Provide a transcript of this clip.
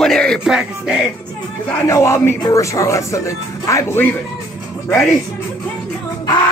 Area Pakistan, because I know I'll meet Mehwish Hayat someday. I believe it. Ready?